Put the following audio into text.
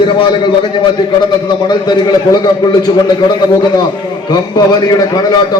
തിരമാലകൾ വകഞ്ഞു മാറ്റി കടന്നെത്തുന്ന മണൽത്തരികളെ പുളകം കൊള്ളിച്ചുകൊണ്ട് കടന്നു പോകുന്ന കമ്പവലിയുടെ കടലാട്ടം.